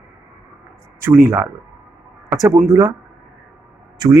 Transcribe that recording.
চুনিলাল। আচ্ছা বন্ধুরা, চুনি।